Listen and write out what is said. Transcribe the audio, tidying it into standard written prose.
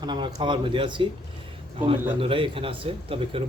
এখন আমরা খাওয়ার মধ্যে আছি, আমার বন্ধুরাই এখানে আছে, তবে কেউ।